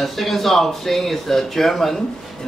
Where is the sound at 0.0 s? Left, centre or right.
Centre.